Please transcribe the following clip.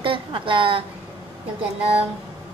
Hoặc là điều khiển.